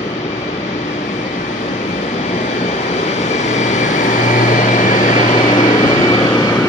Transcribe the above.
(no speech)